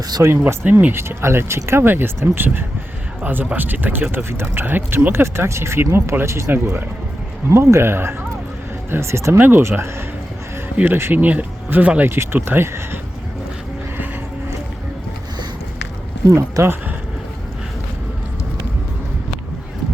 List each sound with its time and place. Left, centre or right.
0.4 s speech: right
0.9 s speech: right
5.2 s speech: right
6.5 s speech: right
7.5 s speech: right
9.4 s speech: right
12.0 s speech: right
16.3 s speech: right